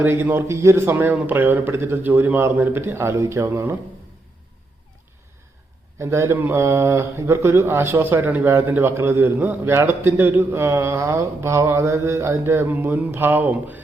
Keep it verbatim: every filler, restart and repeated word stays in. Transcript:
ആഗ്രഹിക്കുന്നവർക്ക് ഈ ഒരു സമയം ഒന്ന് പ്രയോജനപ്പെടുത്തിയിട്ട് ജോലി മാറുന്നതിനെ പറ്റി ആലോചിക്കാവുന്നതാണ്. എന്തായാലും ഇവർക്കൊരു ആശ്വാസമായിട്ടാണ് ഈ വ്യാഴത്തിന്റെ വക്രഗതി വരുന്നത്. വ്യാഴത്തിന്റെ ഒരു ആ ഭാവം, അതായത് അതിന്റെ മുൻഭാവം.